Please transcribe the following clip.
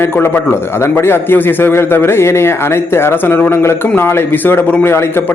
மேற்கொள்ளப்பட்டுள்ளது. அதன்படி அத்தியாவசிய சேவைகள் தவிர ஏனைய அனைத்து அரசு நிறுவனங்களுக்கும் நாளை விசேட விடுமுறை அளிக்கப்பட்டு.